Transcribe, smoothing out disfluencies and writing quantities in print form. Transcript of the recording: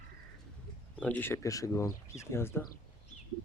No dzisiaj pierwsze gołąbki z gniazda.